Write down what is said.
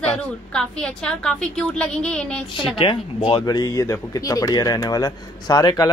जरूर, काफी अच्छा और काफी क्यूट लगेंगे ये नेक्स्ट। ठीक है, बहुत बढ़िया। ये देखो कितना बढ़िया रहने वाला है, सारे कलर।